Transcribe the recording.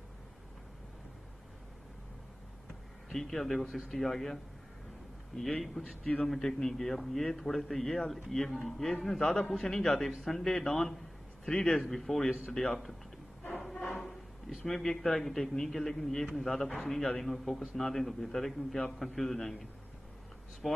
ठीक है, अब देखो 60 आ गया। यही कुछ चीज़ों में टेक्निक है। अब ये थोड़े से ये इसमें ज़्यादा पूछे नहीं जाते। Sunday dawn 3 days before yesterday after today, इसमें भी एक तरह की टेक्निक है, लेकिन ये इतने ज़्यादा पूछे नहीं जाते, इनमें फोकस ना दें तो बेहतर है, क्योंकि आप कंफ्यूज हो जाएंगे। स्पॉट।